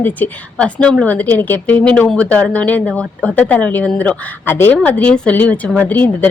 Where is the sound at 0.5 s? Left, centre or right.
Centre.